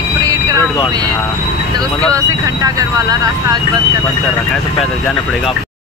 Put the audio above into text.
Parade ground में है। हाँ। तो उसकी वजह से घंटाघर वाला रास्ता आज बंद कर रखा है, तो पैदल जाना पड़ेगा आपको।